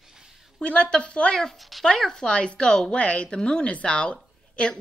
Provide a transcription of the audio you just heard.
We let the fireflies go away. The moon is out. It